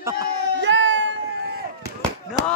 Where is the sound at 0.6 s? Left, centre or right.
Right.